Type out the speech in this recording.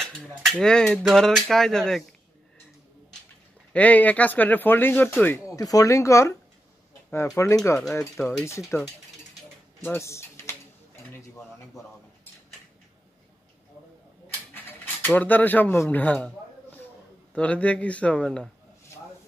এই ধরার কায়দা দেখ। এই এক কাজ কর, ফোল্ডিং কর, তুই তুই ফোল্ডিং কর। হ্যাঁ ফোল্ডিং কর, এই তো ইসি তো বাস। এমনি জীবন অনেক বড় হবে। তোর দ্বারা সম্ভব না, তোর দিয়ে কিছু হবে না।